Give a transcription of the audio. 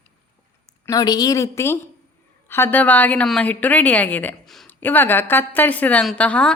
ನೋಡಿ, ಈ ರೀತಿ ಹದವಾಗಿ ನಮ್ಮ ಹಿಟ್ಟು ರೆಡಿಯಾಗಿದೆ. ಇವಾಗ ಕತ್ತರಿಸಿದಂತಹ